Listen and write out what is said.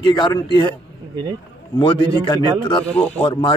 की गारंटी है। मोदी जी का नेतृत्व और।